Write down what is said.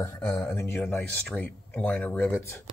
And then you get a nice straight line of rivets.